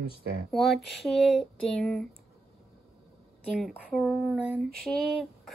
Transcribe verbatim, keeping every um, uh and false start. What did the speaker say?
Watched dim Dinklin. She.